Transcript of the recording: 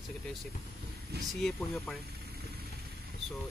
ছেক্ৰেটাৰীশ্বিপ, CA পঢ়িব পাৰে। চ'।